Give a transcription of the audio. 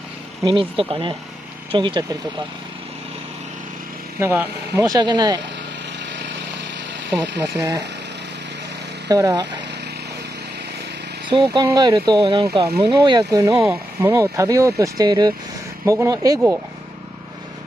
ミミズとかね、ちょぎっちゃったりとか、なんか申し訳ないと思ってますね。だからそう考えると、なんか無農薬のものを食べようとしている僕のエゴ。